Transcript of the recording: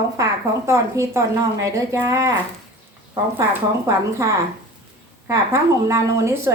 ของฝากของตอนพี่ตอนน้องหน่อยเด้อจ้า ของฝากของขวัญค่ะ ค่ะผ้าห่มนาโนนี่สวย